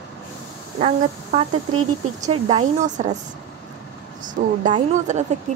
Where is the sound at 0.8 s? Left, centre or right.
Right.